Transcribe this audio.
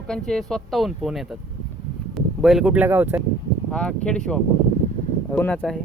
लोकांचे स्वतःहून फोन येतात. बैल कुठल्या गावचा आहे? हा खेड शिवापूर. कोणाचा आहे?